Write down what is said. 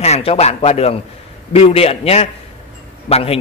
Hàng cho bạn qua đường bưu điện nhé, bằng hình.